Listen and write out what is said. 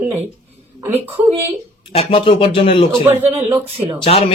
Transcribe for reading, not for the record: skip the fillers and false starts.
নেই। আমি খুবই একমাত্র উপার্জনের লোক ছিলেন। উপার্জনের লোক ছিল। চার।